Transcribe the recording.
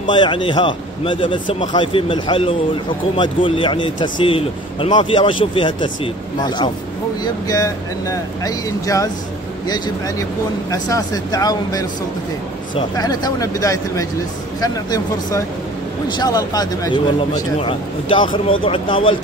يعني بس هم خايفين من الحل، والحكومة تقول يعني تسهيل، ما فيها، ما أشوف فيها تسهيل مال العام. هو يبقى ان اي إنجاز يجب ان يكون أساسه التعاون بين السلطتين. صح. فإحنا تونا ببداية المجلس، خلينا نعطيهم فرصة وان شاء الله القادم أجمل. اي والله مجموعة. انت آخر موضوع تناولت.